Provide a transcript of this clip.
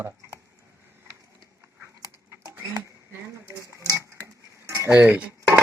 এই।